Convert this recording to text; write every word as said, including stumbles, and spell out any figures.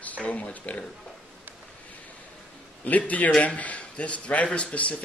So much better. Lib D R M, this driver-specific.